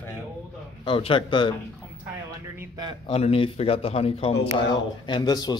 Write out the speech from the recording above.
Oh, check the honeycomb tile underneath that. Underneath, we got the honeycomb tile, and this was